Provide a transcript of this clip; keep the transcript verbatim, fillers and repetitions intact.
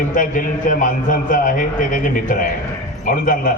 इम्तियाज जलीलच्या माणसांचा आहे, ते त्याचे मित्र आहे म्हणून चालला.